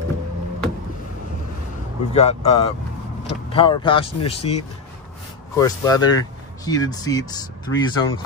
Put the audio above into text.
We've got a power passenger seat, of course, leather, heated seats, 3-zone.